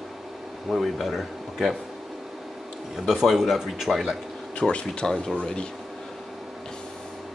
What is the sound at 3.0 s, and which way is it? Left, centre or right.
Speech, centre.